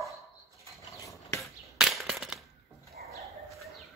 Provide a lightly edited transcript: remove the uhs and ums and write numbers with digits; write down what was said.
(no speech)